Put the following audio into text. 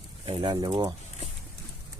Helal Levo.